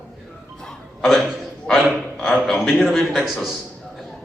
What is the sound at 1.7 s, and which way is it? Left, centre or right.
A man's voice, centre.